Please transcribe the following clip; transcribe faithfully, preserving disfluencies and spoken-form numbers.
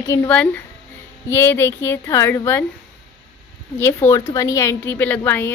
Second one, ये देखिए third one, ये फोर्थ वन, ये एंट्री पे लगवाए हैं।